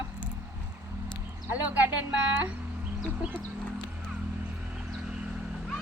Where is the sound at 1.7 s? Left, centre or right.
Right.